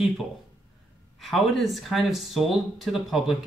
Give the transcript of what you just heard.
People. How it is kind of sold to the public.